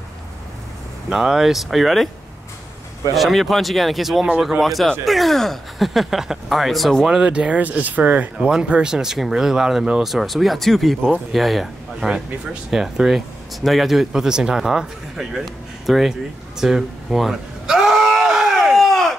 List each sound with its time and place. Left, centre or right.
1.1 s speech: centre
3.2 s speech: centre
7.2 s speech: centre
8.4 s speech: centre